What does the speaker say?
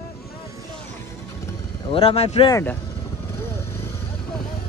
हो र my friend.